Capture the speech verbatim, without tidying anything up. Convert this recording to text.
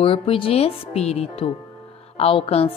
Corpo e de espírito, alcançando.